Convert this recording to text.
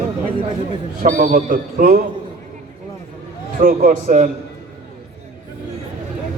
সম্ভবত থ্রো করছেন।